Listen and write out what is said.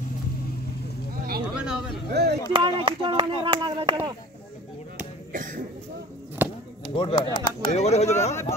কিছু হয় না, কিছু হয় না, অনেক রান লাগবে, চলো। গুড ব্যাট, এই ওভারে হয়ে যাবে। হ্যাঁ।